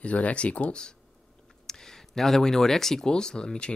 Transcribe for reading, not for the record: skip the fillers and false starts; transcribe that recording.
Is what x equals. Now that we know what x equals, let me change.